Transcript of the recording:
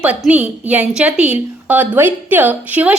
पत्नी यांच्यातील अद्वैत्य शिव.